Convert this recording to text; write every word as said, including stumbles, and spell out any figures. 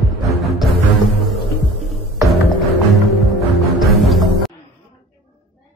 (no speech)